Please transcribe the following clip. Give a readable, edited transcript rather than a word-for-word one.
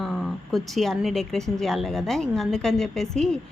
కుర్చీ అన్నీ డెకరేషన్ చేయాలి కదా, ఇంక అందుకని చెప్పేసి.